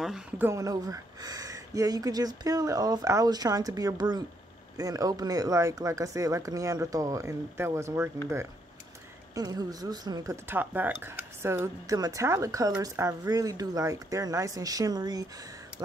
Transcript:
Going over. Yeah, you could just peel it off. I was trying to be a brute and open it like I said, like a Neanderthal, and that wasn't working. But anywho, let me put the top back. So the metallic colors I really do like. They're nice and shimmery.